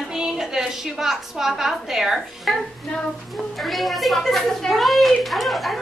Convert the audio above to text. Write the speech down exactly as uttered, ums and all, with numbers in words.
The shoebox swap out there. No. Everybody has swap cards up there? Right. I don't. I don't.